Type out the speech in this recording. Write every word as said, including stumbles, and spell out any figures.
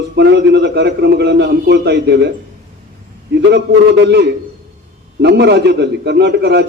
ಸ್ಮರಣ ದಿನದ ಕಾರ್ಯಕ್ರಮಗಳನ್ನು ಹಮ್ಮಿಕೊಳ್ತಾ ಇದ್ದೇವೆ. ಇದರ ಪೂರ್ವದಲ್ಲಿ ನಮ್ಮ ರಾಜ್ಯದಲ್ಲಿ, ಕರ್ನಾಟಕ ರಾಜ್ಯ.